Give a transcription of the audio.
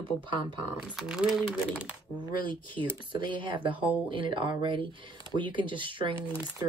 Pom-poms. Really, really, really cute. So they have the hole in it already where you can just string these through.